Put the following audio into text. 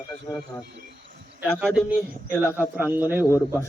Academy এলাকা প্রাঙ্গণে ওর বাসা।